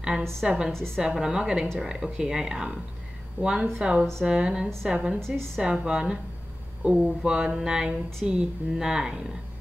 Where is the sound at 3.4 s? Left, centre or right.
Right.